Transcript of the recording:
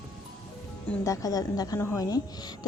দেখানো হয়নি। তো।